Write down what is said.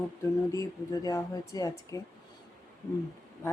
ধুনো দিয়ে পুজো দেওয়া হয়েছে আজকে।